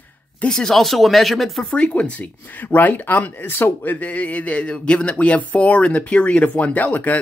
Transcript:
This is also a measurement for frequency, right? So given that we have 4 in the period of one delica,